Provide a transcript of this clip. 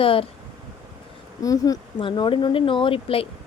Sir. మనోడి నుండి no reply.